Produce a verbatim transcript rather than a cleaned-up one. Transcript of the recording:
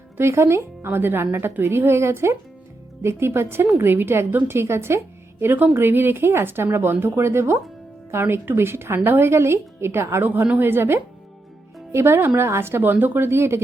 তো এখানে আমাদের রান্নাটা তৈরি হয়ে গেছে। দেখতেই পাচ্ছেন গ্রেভিটা একদম ঠিক আছে। এরকম গ্রেভি রেখেই আঁচটা আমরা বন্ধ করে দেব, কারণ একটু বেশি ঠান্ডা হয়ে গেলেই এটা আরও ঘন হয়ে যাবে। এবার আমরা আঁচটা বন্ধ করে দিয়ে এটাকে।